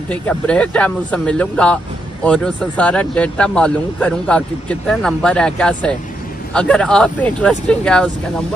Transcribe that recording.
ठीक है, break time उससे मिलूंगा और उससे सारा डेटा मालूम करूंगा कि कितने नंबर है, कैसे। अगर आप भी इंटरेस्टिंग है उसके नंबर।